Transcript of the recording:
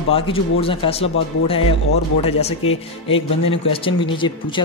बाकी जो बोर्ड्स हैं, फैसलाबाद बोर्ड है या और बोर्ड है, जैसे कि एक बंदे ने क्वेश्चन भी नीचे पूछा।